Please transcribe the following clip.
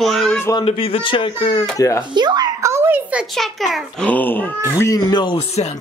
I always wanted to be the checker. Yeah. You are always the checker. Oh, we know Santa.